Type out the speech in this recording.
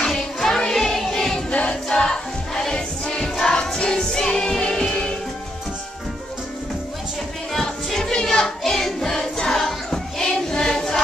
Hurrying in the dark, and it's too dark to see. We're tripping up in the dark, in the dark.